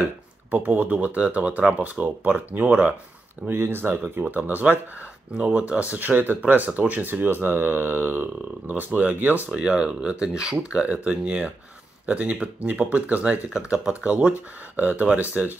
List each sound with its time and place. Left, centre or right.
0.5 s speech: right
3.4 s speech: right
5.3 s speech: centre
9.5 s speech: centre